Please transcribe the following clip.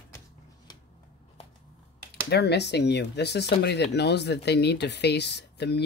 They're missing you. This is somebody that knows that they need to face the